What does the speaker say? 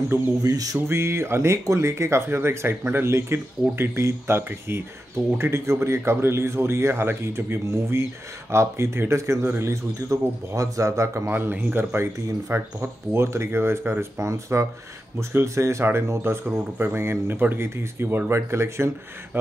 Two movie शूवी। अनेक को लेके काफ़ी ज़्यादा एक्साइटमेंट है, लेकिन ओटीटी तक ही। तो ओटीटी के ऊपर ये कब रिलीज़ हो रही है? हालांकि जब ये मूवी आपकी थिएटर्स के अंदर रिलीज़ हुई थी तो वो बहुत ज़्यादा कमाल नहीं कर पाई थी। इनफैक्ट बहुत पुअर तरीके का इसका रिस्पॉन्स था। मुश्किल से 9.5-10 करोड़ रुपए में ये निपट गई थी इसकी world wide collection.